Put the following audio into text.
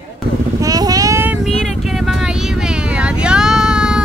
Jeje, miren quiénes van ahí, ve. Adiós.